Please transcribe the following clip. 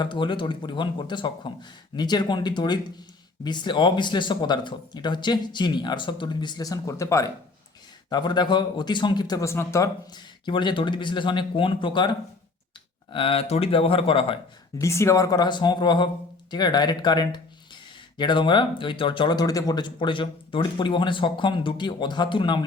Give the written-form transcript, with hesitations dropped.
হলেও তড়িৎ পরিবহন করতে সক্ষম। নিচের কোনটি তড়িৎ অবিশ্লেষ্য পদার্থ? এটা হচ্ছে চিনি, আর সব তড়িৎ বিশ্লেষণ করতে পারে। তারপরে দেখো অতি সংক্ষিপ্ত প্রশ্নোত্তর কি বলেছে, তড়িৎ বিশ্লেষণে কোন প্রকার তড়িৎ ব্যবহার করা হয়? ডিসি ব্যবহার করা হয়, সমপ্রবাহ, ঠিক আছে, ডাইরেক্ট কারেন্ট, যেটা তোমরা ওই চলতড়িতে পড়েছো। তড়িৎ পরিবহনে সক্ষম দুটি অধাতুর নাম।